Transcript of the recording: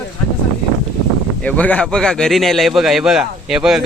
हे बघा, बघा, घरी न्यायला. हे बघा, हे बघा, हे बघा.